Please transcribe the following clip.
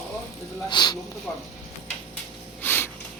ไม่เป็นไรล้มซะก่อน